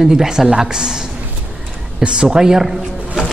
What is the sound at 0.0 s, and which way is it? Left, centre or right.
A man's voice, centre.